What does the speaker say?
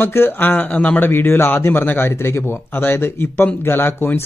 നമുക്ക് നമ്മുടെ വീഡിയോയിൽ ആദ്യം പറഞ്ഞ കാര്യത്തിലേക്ക് പോകാം. അതായത് ഇപ്പം ഗലാ കോയിൻസ്.